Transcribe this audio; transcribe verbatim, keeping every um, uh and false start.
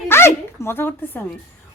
মজা করতেছি আমি।